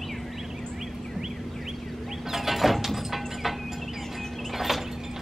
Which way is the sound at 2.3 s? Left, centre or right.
Centre.